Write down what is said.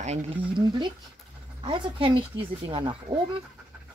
Einen lieben Blick. Also kämme ich diese Dinger nach oben.